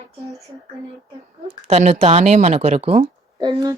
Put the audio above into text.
చేసుకున్నట్టుకు తన్ను తానే మన కొరకు. తన్ను.